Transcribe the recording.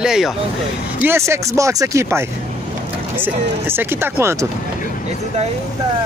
Olha aí, ó. E esse Xbox aqui, pai? Esse aqui tá quanto? Esse daí tá.